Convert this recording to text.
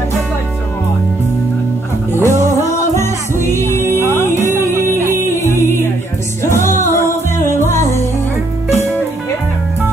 Headlights are on. You're as sweet as strawberry wine.